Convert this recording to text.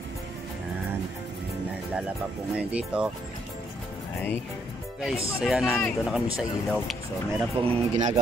Yan, naglalaba po ngayon dito. Okay. Guys, ayan, nandito na kami sa ilog. So meron pong ginagawa.